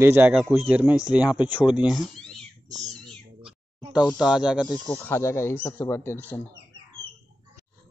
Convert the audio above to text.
ले जाएगा कुछ देर में, इसलिए यहाँ पे छोड़ दिए हैं। कुत्ता उत्ता आ जाएगा तो इसको खा जाएगा, यही सबसे बड़ा टेंशन है।